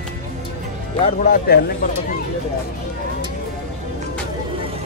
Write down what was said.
यार थोड़ा टहलने पर पसंद निकले थे यार।